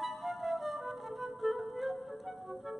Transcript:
(no speech)